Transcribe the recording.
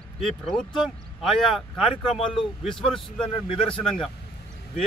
ఈ ప్రభుత్వం ఆయా కార్యక్రమాలు విస్మరిస్తుందన్న నిదర్శనంగా.